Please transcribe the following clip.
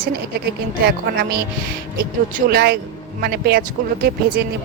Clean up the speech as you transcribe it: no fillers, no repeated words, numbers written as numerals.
এটাকে কিন্তু এখন আমি একটু চুলায় মানে পেঁয়াজগুলোকে ভেজে নিব।